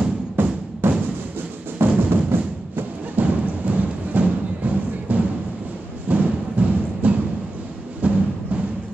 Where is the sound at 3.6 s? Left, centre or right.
Right.